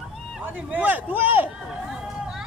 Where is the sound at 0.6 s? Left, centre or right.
Right.